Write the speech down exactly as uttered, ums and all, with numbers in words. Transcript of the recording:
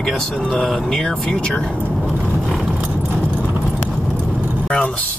I guess in the near future. Around the